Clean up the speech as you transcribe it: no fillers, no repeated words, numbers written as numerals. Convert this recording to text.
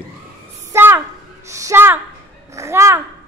Sa, sha, ra.